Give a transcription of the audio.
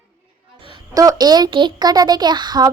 তো এর কেক কাটা দেখে হাফ।